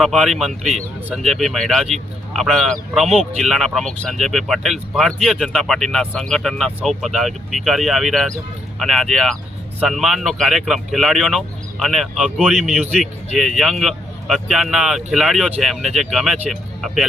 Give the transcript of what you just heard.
પ્રભારી મંત્રી સંજયભાઈ મહિડાજી, આપણા પ્રમુખ, જિલ્લાના પ્રમુખ સંજયભાઈ પટેલ, ભારતીય જનતા પાર્ટીના સંગઠનના સૌ પદાધિકારી આવી રહ્યા છે. અને આજે આ સન્માનનો કાર્યક્રમ ખેલાડીઓનો અને અઘોરી મ્યુઝિક, જે યંગ અત્યારના ખેલાડીઓ છે એમને જે ગમે છે, આ.